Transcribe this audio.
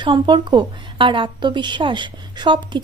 সম্পর্ক আর আত্মবিশ্বাস সব।